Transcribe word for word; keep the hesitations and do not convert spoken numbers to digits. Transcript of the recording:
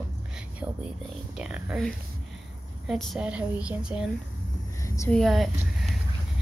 He'll be laying down. That's sad how he can't stand. So we got.